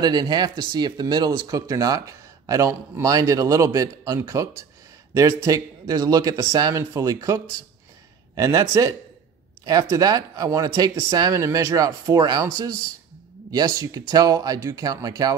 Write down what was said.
It in half to see if the middle is cooked or not. I don't mind it a little bit uncooked. There's a look at the salmon fully cooked, and that's it. After that, I want to take the salmon and measure out 4 ounces. Yes, you could tell I do count my calories.